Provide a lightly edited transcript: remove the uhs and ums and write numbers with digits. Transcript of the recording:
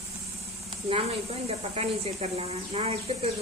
நாம் இப்போ இந்த பட்டாணி சேர்த்துடலாம். நான் எடுத்துக்கிறது.